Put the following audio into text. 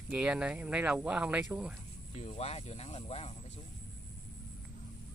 Vậy anh ơi, em thấy lâu quá không thấy xuống rồi. Chưa quá, chưa nắng lên quá mà không thấy xuống.